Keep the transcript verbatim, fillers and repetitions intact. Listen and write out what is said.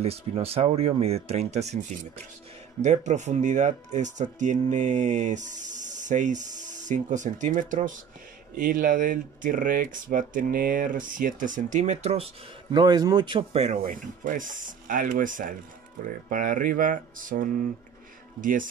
Espinosaurio mide treinta centímetros. De profundidad esta tiene seis, cinco centímetros. Y la del T-Rex va a tener siete centímetros. No es mucho, pero bueno, pues algo es algo. Para arriba son diez.